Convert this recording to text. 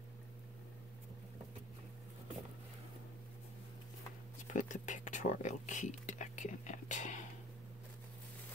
Let's put the pictorial key deck in it.